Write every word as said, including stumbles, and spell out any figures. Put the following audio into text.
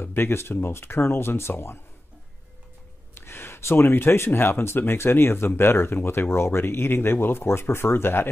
biggest and most kernels, and so on. So when a mutation happens that makes any of them better than what they were already eating, they will of course prefer that.